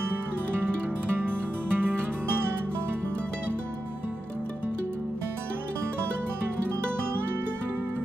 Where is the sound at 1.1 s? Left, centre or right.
Right.